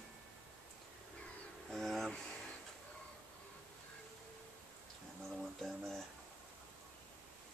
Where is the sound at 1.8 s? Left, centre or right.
Centre.